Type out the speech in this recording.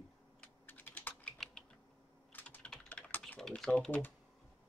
Just one example.